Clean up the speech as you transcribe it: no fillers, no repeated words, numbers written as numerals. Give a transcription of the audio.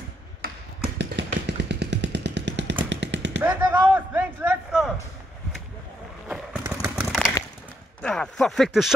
Mitte raus, links letzter! Ah, verfickte Scheiße.